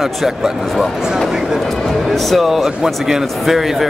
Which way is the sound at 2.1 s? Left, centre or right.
Centre.